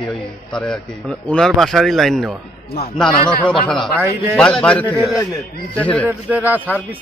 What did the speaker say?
ওই তারে আর কি। মানে ওনার বাসারই লাইন নেওয়া? না না, ওনার কোনো বাসা না, বাইরে থেকে। সার্ভিস।